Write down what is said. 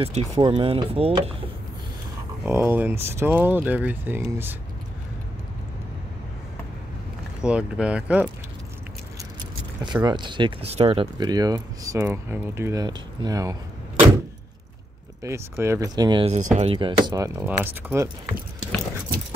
54 manifold all installed, everything's plugged back up. I forgot to take the startup video, so I will do that now. But basically everything is how you guys saw it in the last clip.